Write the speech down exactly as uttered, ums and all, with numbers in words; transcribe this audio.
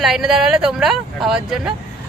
লাইনে দাঁড়ালে তোমরা খাওয়ার জন্য।